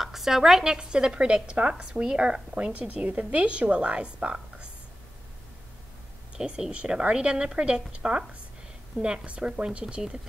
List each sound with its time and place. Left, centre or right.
0.0 s a woman's voice: centre; by 4.6 s right
6.3 s a woman's voice: centre